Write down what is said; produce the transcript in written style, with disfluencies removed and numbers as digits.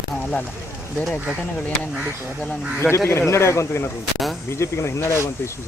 ಅಲ್ಲ ಅಲ್ಲ, ಬೇರೆ ಘಟನೆಗಳು ಏನೇನು ನಡೀತು ಅದೆಲ್ಲ ನಿಮ್ಗೆ? ಬಿಜೆಪಿಗೆ ಹಿನ್ನಡೆ ಆಗುವಂಥದ್ದು ಏನಾದ್ರು ಉಂಟಾ? ಬಿಜೆಪಿಗೆ ಹಿನ್ನಡೆ ಆಗುವಂಥ ಇಶ್ಯೂಸ್.